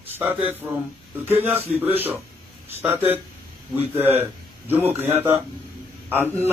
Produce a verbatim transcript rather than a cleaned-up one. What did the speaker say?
Started from Kenya's liberation started with uh, Jomo Kenyatta and.